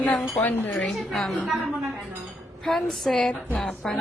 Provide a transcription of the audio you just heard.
Ng kuan diri, pansit na.